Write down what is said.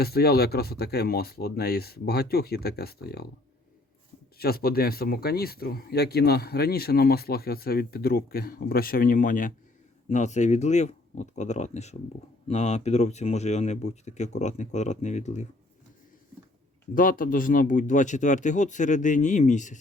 Стояло якраз отаке масло. Одне із багатьох і таке стояло. Зараз подивимося саму каністру. Як і раніше на маслах, я це від підробки обращав увагу на цей відлив. От квадратний, щоб був. На підробці може його не бути. Такий акуратний квадратний відлив. Дата должна бути 24 год всередині і місяць.